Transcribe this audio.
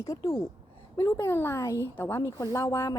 ก็ดุไม่รู้เป็นอะไร แต่ว่ามีคนเล่าว่า